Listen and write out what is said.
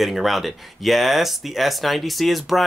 Getting around it. Yes, the S90C is bright.